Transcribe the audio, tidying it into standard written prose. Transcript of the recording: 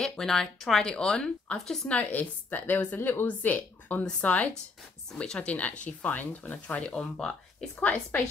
When I tried it on, I've just noticed that there was a little zip on the side, which I didn't actually find when I tried it on, but it's quite a spacious.